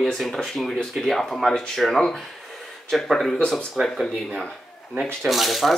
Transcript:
ऐसे interesting videos के लिए आप हमारे चैनल चटपट रिव्यू को सब्सक्राइब कर लीजिए। नेक्स्ट है हमारे पास।